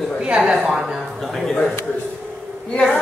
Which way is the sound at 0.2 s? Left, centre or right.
Centre.